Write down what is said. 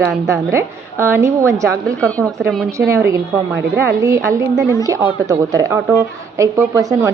ಅಂತ ಅಂದರೆ, ನೀವು ಒಂದು ಜಾಗದಲ್ಲಿ ಕರ್ಕೊಂಡು ಹೋಗ್ತಾರೆ. ಮುಂಚೆನೇ ಅವ್ರಿಗೆ ಇನ್ಫಾರ್ಮ್ ಮಾಡಿದರೆ ಅಲ್ಲಿಂದ ನಿಮಗೆ ಆಟೋ ತೊಗೋತಾರೆ. Auto like per person.